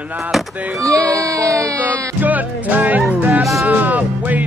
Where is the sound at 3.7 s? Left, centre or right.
Right.